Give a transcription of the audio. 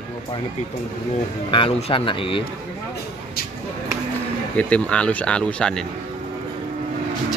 Ini 70. Alusan nak iki. Iki tim alus-alusan ini.